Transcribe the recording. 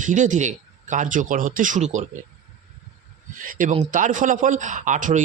ধীরে ধীরে কার্যকর হতে শুরু করবে এবং তার ফলাফল 18ই।